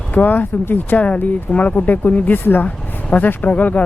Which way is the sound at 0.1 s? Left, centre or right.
Left.